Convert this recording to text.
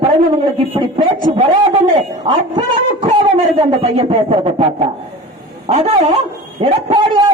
பிறந்தவங்களுக்கு இப்படி பேச்சு வராதுன்னு அவ்வளவு கோபம் வருது அந்த பையன் பேசுறதை பார்த்தா. அதுவும் எடப்பாடியார்.